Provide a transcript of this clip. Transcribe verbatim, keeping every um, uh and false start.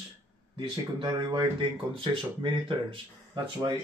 The secondary winding consists of many turns. That's why